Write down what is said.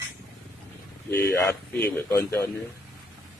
Iki Arfi mbek koncone.